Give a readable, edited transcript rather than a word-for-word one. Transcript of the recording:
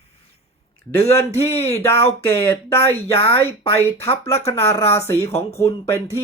เดือนที่ดาวเกตได้ย้ายไปทับลัคนาราศีของคุณเป็นที่